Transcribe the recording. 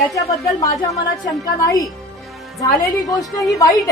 त्याच्याबद्दल माझ्या मनात शंका नाही. झालेली गोष्ट ही वाईट.